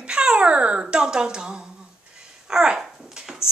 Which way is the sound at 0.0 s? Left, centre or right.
Centre.